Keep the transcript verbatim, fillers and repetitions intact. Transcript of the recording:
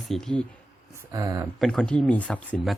ศีที่ เป็นคนที่มีทรัพย์สินมา